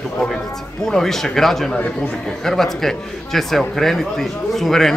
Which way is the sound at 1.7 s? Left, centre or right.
Left.